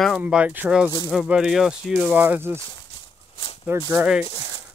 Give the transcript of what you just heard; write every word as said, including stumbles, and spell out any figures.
Mountain bike trails that nobody else utilizes. They're great.